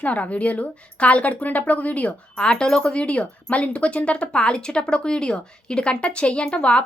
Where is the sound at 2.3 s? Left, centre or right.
Centre.